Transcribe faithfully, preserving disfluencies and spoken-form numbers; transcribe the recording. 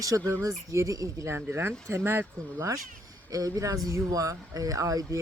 Yaşadığınız yeri ilgilendiren temel konular, biraz yuva, aidiyet.